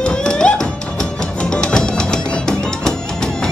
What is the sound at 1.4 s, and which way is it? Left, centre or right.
Music, centre.